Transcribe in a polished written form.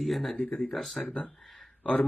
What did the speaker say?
ہے، نہ اگے کدی کر سکدا۔ اور